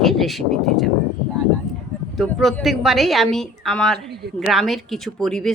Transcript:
রেসিপিতে যাব। তো প্রত্যেকবারেই আমি আমার গ্রামের কিছু পরিবেশ।